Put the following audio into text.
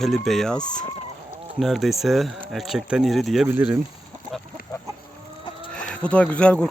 Beyaz. Neredeyse erkekten iri diyebilirim. Bu da güzel.